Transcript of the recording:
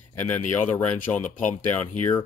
And then the other wrench on the pump down here.